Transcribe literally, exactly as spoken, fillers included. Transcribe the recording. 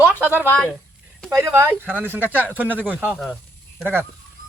দশ হাজার ভাই, ভাই রে ভাই। সারা নিছেন কাচ্চা সন্ন্যাসী কই? হ্যাঁ। এটা কার?